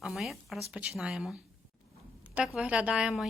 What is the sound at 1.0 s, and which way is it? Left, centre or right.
Speech, centre.